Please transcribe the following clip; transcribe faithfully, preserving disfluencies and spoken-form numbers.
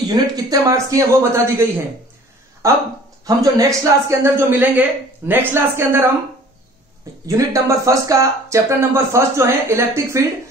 Unit कितने marks की है वो बता दी गई है। अब हम जो नेक्स्ट क्लास के अंदर जो मिलेंगे, नेक्स्ट क्लास के अंदर हम unit number first का chapter number first जो है इलेक्ट्रिक फील्ड।